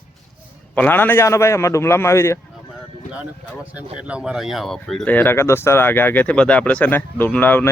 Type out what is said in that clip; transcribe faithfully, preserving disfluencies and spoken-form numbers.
પલાણા નહીં જવાનો ભાઈ, અમારા ડુમલામાં આવી રહ્યા. અમારા ડુમલાને ફેમસ એમ કે એટલે અમારે અહીંયા આવવા પડ્યું. તે રાકા દોસ્તાર, આગે આગેથી બધા આપણે છે ને ડુમલાને.